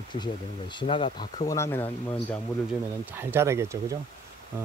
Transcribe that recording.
주셔야 되는 거예요. 신화가 다 크고 나면은 뭐 이제 물을 주면은 잘 자라겠죠. 그죠?